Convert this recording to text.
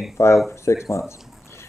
Filed for 6 months.